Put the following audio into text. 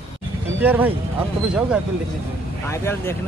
Empire भाई, आप कभी जाओगे आईपीएल देखने के लिए? आईपीएल देखने।